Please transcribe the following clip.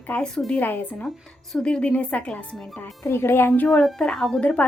काय सुधीर आहे याचं नाव, सुधीर दिनेशचा क्लासमेट आहे. तर इकडे यांची ओळख तर अगोदर.